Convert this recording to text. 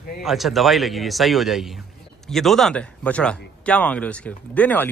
अच्छा, दवाई लगी हुई है, सही हो जाएगी। ये दो दांत है बछड़ा, क्या मांग रहे हो इसके? देने वाली?